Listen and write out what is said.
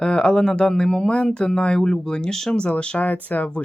Але на даний момент найулюбленішим залишається.